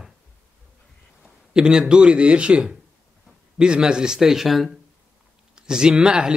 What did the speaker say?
İbn Duri deyir ki, biz məclisdə ikən zimmə əhli.